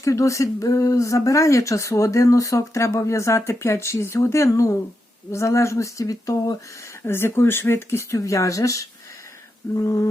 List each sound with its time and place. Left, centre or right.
0.0 s speech: left
7.0 s speech: left